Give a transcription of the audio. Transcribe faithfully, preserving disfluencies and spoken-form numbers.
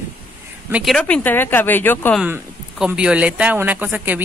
Me quiero pintar el cabello con, con violeta, una cosa que vi.